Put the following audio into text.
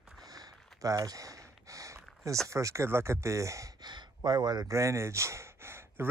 But this is the first good look at the whitewater drainage. The